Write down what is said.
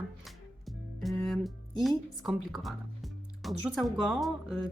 I skomplikowana. Odrzucał go.